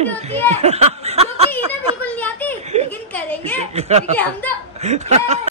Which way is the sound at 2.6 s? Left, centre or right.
Centre.